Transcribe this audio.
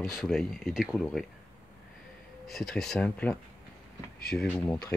Le soleil et décolorer. C'est très simple, je vais vous montrer.